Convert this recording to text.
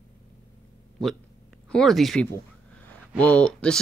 What? Who are these people? Well, this